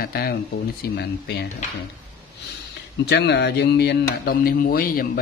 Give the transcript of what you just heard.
តើអំពូលនេះស៊ីប៉ុន្មានអាំពែ។ OK អញ្ចឹងយើងមានដុំនេះមួយ។